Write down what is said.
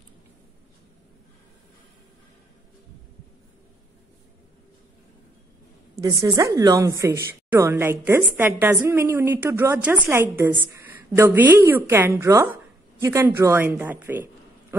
This is a long fish drawn like this. That doesn't mean you need to draw just like this. The way you can draw, you can draw in that way.